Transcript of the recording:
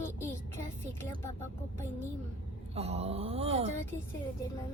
มีอีก traffic แล้วป๊าป๊าก็ไปนิ่ม อ๋อ แต่ที่สวีเดนมัน